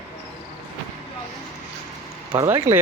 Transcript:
ಪರವಾಗಿಲ್ಲ.